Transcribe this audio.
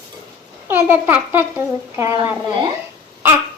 എന്താ തട്ടിട്ട് നിക്കണ പറഞ്ഞത്?